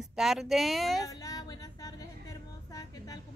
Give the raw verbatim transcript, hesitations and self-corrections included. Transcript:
Tardes. Hola, hola, buenas tardes, gente hermosa. ¿Qué tal? ¿Cómo